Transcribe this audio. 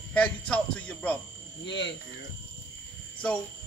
Have you talked to your brother? Yes. Yeah. So